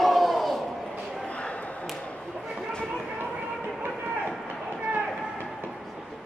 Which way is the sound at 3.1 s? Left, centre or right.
Right.